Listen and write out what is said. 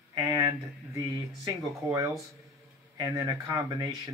and the single coils, and then a combination